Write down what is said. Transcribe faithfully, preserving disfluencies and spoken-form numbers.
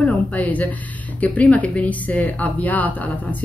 Quello è un paese che prima che venisse avviata la transizione